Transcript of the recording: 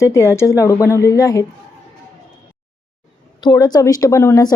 ते तिळाचेच लाडू बनवलेले आहेत. थोडं चविष्ट बनवण्यासाठी.